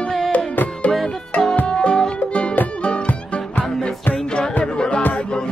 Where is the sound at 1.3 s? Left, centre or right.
Left.